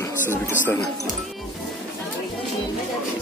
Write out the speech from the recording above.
С Узбекистана.